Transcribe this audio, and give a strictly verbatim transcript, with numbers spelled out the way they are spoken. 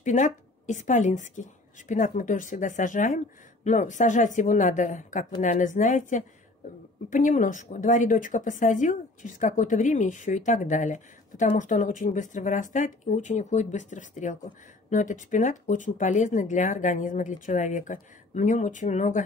Шпинат исполинский. Шпинат мы тоже всегда сажаем, но сажать его надо, как вы, наверное, знаете, понемножку. Два рядочка посадил, через какое-то время еще и так далее. Потому что он очень быстро вырастает и очень уходит быстро в стрелку. Но этот шпинат очень полезный для организма, для человека. В нем очень много.